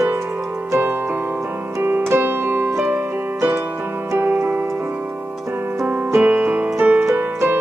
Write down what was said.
(no speech)